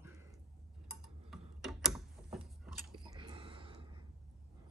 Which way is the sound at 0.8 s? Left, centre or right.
Centre.